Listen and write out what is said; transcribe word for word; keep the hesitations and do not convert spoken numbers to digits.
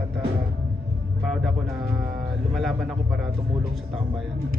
At uh, proud ako na lumalaban ako para tumulong sa taong bayan.